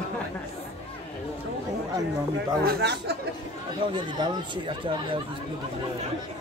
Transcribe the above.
Oh, hang on, my balance. I can't get the balance sheet after I've held this bloody wall.